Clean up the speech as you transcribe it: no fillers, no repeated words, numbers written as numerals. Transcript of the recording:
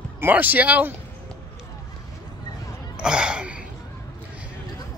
Martial.